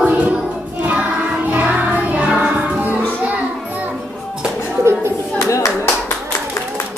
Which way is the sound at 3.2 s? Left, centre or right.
Right.